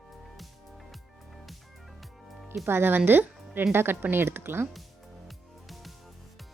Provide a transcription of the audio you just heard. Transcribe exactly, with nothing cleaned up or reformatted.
இப்போ அதை வந்து ரெண்டாக கட் பண்ணி எடுத்துக்கலாம்.